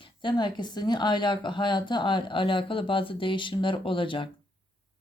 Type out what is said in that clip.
Demek ki sizin hayata alakalı bazı değişimler olacak.